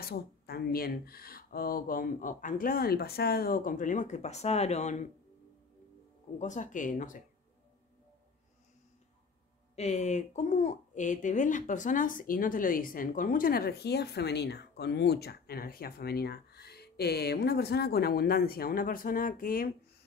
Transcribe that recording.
Pasó también, o anclado en el pasado, con problemas que pasaron, con cosas que no sé. ¿Cómo te ven las personas y no te lo dicen? Con mucha energía femenina, con mucha energía femenina. Una persona con abundancia, una persona que